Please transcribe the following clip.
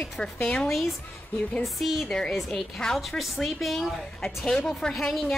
For families. You can see there is a couch for sleeping, a table for hanging